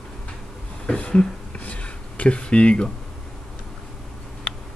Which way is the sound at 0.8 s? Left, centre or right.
Left.